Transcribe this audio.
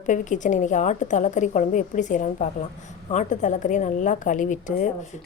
Kitchen. இன்றைக்கி ஆட்டு தலைக்கறி குழம்பு எப்படி செய்யலாம்னு பார்க்கலாம். ஆட்டு தலைக்கறியை நல்லா கழுவிட்டு.